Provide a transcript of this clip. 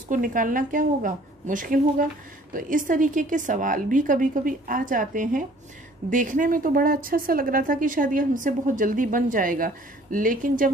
उसको निकालना क्या होगा, मुश्किल होगा। तो इस तरीके के सवाल भी कभी कभी आ जाते हैं। देखने में तो बड़ा अच्छा सा लग रहा था कि शायद ये हमसे बहुत जल्दी बन जाएगा, लेकिन जब